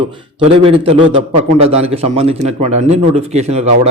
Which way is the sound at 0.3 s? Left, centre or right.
Centre.